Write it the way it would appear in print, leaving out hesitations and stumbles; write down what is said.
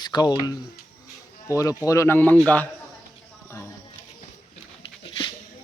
School. Puno-puno ng mangga. Oh.